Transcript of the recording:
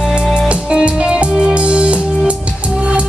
(no speech)